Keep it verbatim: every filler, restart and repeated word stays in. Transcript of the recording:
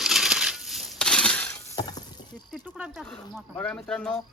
ते- ते तुकडा बी टाक तिकडं मोठा. बघा मित्रांनो.